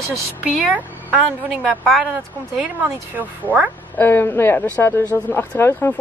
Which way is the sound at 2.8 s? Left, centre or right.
Right.